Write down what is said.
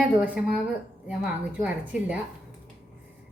ദോശമാവ് ഞാൻ വാങ്ങിച്ചു, അരച്ചില്ല.